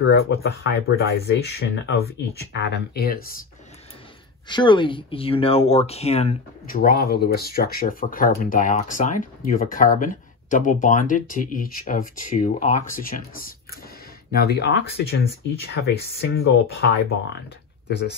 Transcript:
Out what the hybridization of each atom is. Surely you know or can draw the Lewis structure for carbon dioxide. You have a carbon double bonded to each of two oxygens. Now the oxygens each have a single pi bond. There's a